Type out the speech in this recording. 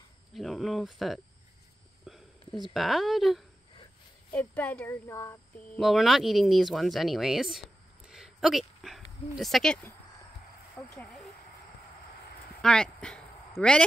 I don't know if that is bad. It better not be. Well, we're not eating these ones anyways. Okay, just a second. Okay. All right, ready?